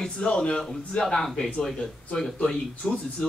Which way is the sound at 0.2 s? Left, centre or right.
Left.